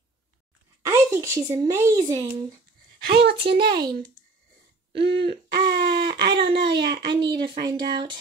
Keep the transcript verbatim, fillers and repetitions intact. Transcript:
I think she's amazing. Hi, what's your name? Mm, uh, I don't know yet. I need to find out.